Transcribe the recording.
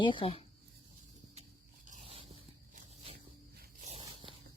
นี่ค่ะ